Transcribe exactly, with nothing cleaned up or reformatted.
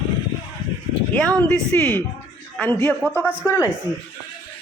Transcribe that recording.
এখন দিছি, আমি দিয়ে কত কাজ করে লাইছি।